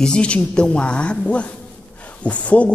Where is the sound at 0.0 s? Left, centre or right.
Left.